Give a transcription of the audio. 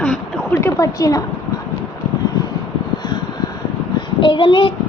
খুলতে পারছি না। এখানে।